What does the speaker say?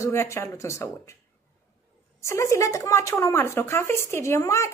በዙሪያቸው ያሉትን ሰዎች። ስለዚህ ለጥቅማቸው ነው ማለት ነው። ካፌ ስትሄጂ የማያውቅ